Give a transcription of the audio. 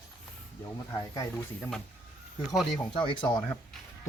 เดี๋ยวมาถ่ายใกล้ดูสีน้ำมัน คือข้อดีของเจ้า Exor นะครับ